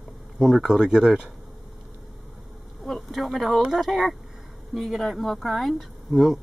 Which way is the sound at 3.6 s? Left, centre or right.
Centre.